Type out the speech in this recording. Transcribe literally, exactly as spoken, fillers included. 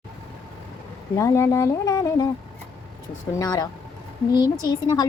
లా లా లా లా లా లా లా. చూస్తున్నారా నేను చేసిన హల్వా?